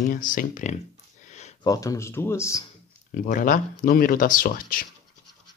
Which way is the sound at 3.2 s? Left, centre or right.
Left.